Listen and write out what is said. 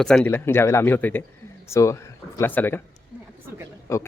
प्रोत्साहन दिलं ज्यावेळेला आम्ही होतो इथे. सो क्लास चालू आहे का? ओके.